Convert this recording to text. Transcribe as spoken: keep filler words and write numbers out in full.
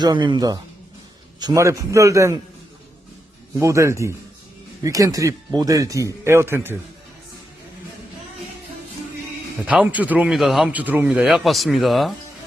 점입니다. 주말에 품절된 모델 D, 위켄트립 모델 D 에어텐트. 네, 다음 주 들어옵니다. 다음 주 들어옵니다. 예약 받습니다.